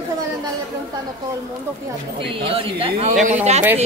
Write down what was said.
Se van a andarle preguntando a todo el mundo, fíjate. Sí, ahorita. Démonos un beso.